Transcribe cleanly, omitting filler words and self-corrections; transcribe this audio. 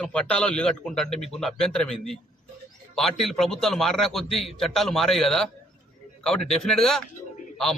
పట్టాలో ఇల్లు కట్టుకుంటా అంటే మీకున్న అభ్యంతరం ఏంది? పార్టీలు ప్రభుత్వాలు మారినా కొద్దీ చట్టాలు మారాయి కదా. కాబట్టి డెఫినెట్గా ఆ.